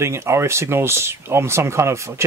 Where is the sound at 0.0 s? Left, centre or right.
Right.